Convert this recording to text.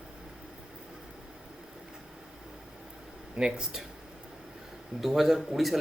Next, 2020 সালে।